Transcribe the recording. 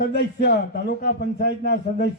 સદસ્ય, તાલુકા પંચાયતના સદસ્ય.